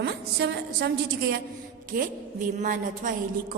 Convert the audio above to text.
સમજી જ ગયા કે વિમાન અથવા હેલિકોપ્ટર.